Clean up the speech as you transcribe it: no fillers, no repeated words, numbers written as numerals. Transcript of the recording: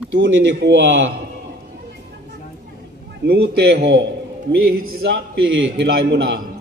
Tuni nikhoa nute ho, mi hiche jat pi hi hilai muna.